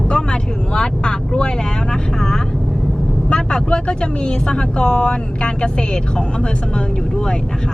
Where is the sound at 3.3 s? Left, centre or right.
Centre.